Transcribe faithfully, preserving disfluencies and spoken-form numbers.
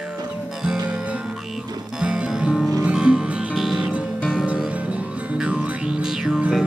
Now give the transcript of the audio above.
(no speech)